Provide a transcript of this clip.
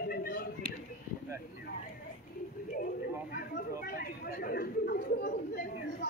Back here. You want me to throw a punch?